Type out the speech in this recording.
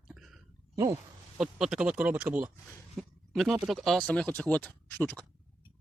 Ну, от така от коробочка була. Не кнопочок, а самих оцих от штучок.